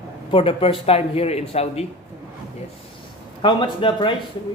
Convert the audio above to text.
For the first time here in Saudi. Yes. How much the price?